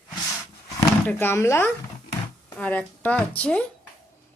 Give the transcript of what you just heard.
একটা গামলা আর একটা আছে।